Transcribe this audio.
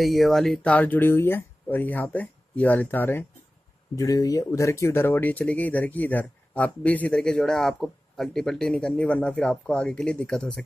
ये वाली तार जुड़ी हुई है और यहाँ पे ये वाली तारें जुड़ी हुई है। उधर की उधर ऑडियो चली गई, इधर की इधर। आप भी इसी तरीके जोड़ा, आपको अल्टी पल्टी नहीं करनी, वरना फिर आपको आगे के लिए दिक्कत हो सकती।